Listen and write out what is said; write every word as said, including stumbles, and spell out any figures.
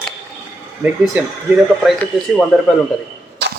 Magnesium, దీని యొక్క price వచ్చేసి వంద రూపాయలు ఉంటుంది.